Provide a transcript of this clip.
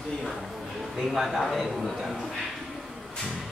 另外打的不能讲。